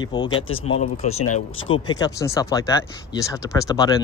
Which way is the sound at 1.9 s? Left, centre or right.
Centre.